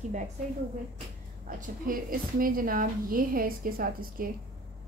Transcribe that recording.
की back side हो गई। अच्छा, फिर इसमें जनाब ये है, इसके साथ इसके।